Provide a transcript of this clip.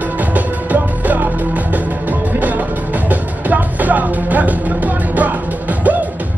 Don't stop moving up. Don't stop. The body rock. Woo!